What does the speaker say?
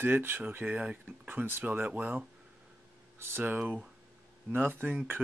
Ditch, okay, I couldn't spell that well. So nothing could.